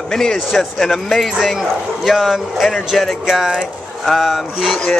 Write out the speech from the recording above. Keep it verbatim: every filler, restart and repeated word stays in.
Vinny is just an amazing, young, energetic guy. Um, he is.